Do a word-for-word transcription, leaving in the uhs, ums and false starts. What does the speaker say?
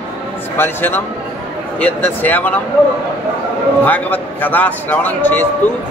స్పర్శనం, తీర్థ సేవనం, భాగవత్ కథా శ్రవణం చేస్తూ.